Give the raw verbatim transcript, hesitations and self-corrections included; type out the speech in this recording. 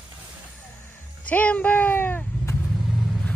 Timber!